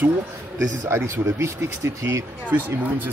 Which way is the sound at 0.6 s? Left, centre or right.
Right.